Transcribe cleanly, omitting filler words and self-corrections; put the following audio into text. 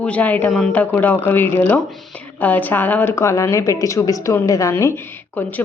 పూజ item అంతా కూడా ఒక వీడియోలో చాలా వరకు అలానే పెట్టి చూపిస్తూ ఉండేదాన్ని. కొంచెం.